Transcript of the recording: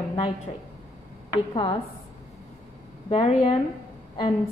Nitrate, because barium and